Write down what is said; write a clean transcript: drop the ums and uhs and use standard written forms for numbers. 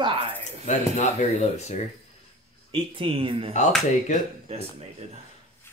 5. That is not very low, sir. 18. I'll take it. Decimated.